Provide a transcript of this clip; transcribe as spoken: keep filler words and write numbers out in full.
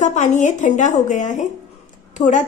का पानी ये ठंडा हो गया है। थोड़ा।